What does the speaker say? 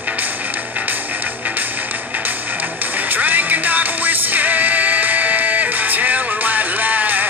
Drinking dark whiskey, telling white lies.